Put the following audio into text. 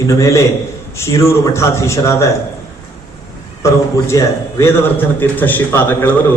ಇನ್ನು ಮೇಲೆ ಶಿರೂರು ಮಠಾಧೀಶರಾದ ಪರಮ ಪೂಜ್ಯ ವೇದವರ್ಧನ ತೀರ್ಥ ಶ್ರೀಪಾದಂಗಳವರು.